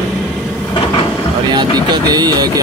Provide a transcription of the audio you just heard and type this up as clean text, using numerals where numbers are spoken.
और यहाँ दिक्कत यही है कि।